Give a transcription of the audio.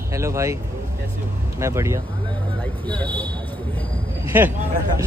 Hello भाई, कैसे हो? मैं बढ़िया। लाइफ ठीक है बहुत आज के लिए।